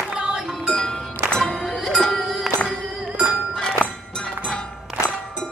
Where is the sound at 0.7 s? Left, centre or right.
Centre.